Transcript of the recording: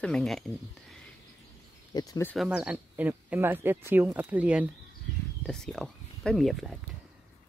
Menge Enten. Jetzt müssen wir mal an Emmas Erziehung appellieren, dass sie auch bei mir bleibt.